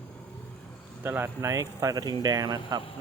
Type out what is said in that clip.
ตลาดไนท์ซอยกระทิงแดงนะครับ